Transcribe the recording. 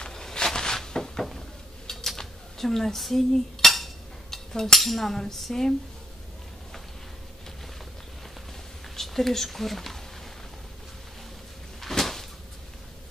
Темно-синий, толщина 0,7, 4 шкуры.